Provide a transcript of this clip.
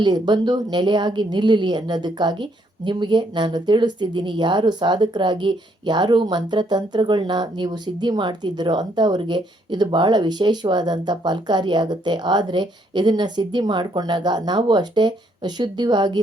ಬಂದು ನೆಲೆಯಾಗಿ ನಿಲ್ಲಲಿ ಅನ್ನೋದಕ್ಕಾಗಿ ನಿಮಗೆ ನಾನು ತಿಳಿಸ್ತಿದ್ದೀನಿ. ಯಾರು ಸಾಧಕರಾಗಿ ಯಾರು ಮಂತ್ರತಂತ್ರಗಳನ್ನ ನೀವು ಸಿದ್ಧಿ ಮಾಡ್ತಿದ್ದೀರೋ ಅಂಥವ್ರಿಗೆ ಇದು ಭಾಳ ವಿಶೇಷವಾದಂಥ ಫಲಕಾರಿಯಾಗುತ್ತೆ. ಆದರೆ ಇದನ್ನು ಸಿದ್ಧಿ ಮಾಡಿಕೊಂಡಾಗ ನಾವು ಅಷ್ಟೇ ಶುದ್ಧವಾಗಿ.